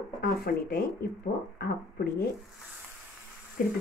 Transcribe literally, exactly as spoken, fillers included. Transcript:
Of பண்ணிட்டேன். இப்போது அப்படியே திருப்பி.